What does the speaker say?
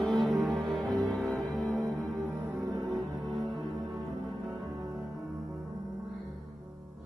(no speech)